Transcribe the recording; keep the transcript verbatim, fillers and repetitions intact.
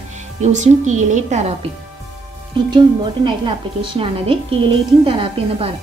Used in chelate therapy. ഏറ്റവും important ആയിട്ടുള്ള ആപ്ലിക്കേഷനാണത് chelating therapy എന്ന് പറ.